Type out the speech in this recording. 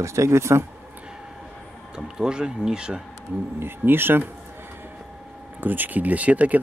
Растягивается. Там тоже ниша, ниша. Крючки для сеток, я